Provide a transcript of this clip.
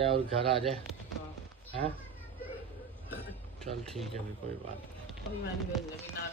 और घर आ जाए। हैं, चल ठीक है फिर, कोई बात नहीं।